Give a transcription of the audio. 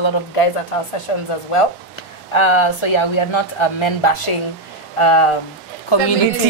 A lot of guys at our sessions as well. So yeah, we are not a men bashing community.